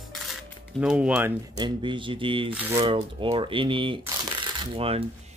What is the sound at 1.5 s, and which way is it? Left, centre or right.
Speech, centre.